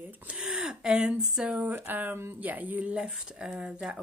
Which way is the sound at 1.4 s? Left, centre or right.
Right.